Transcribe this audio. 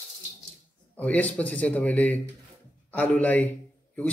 अब यसपछि चाहिँ तपाईले आलुलाई।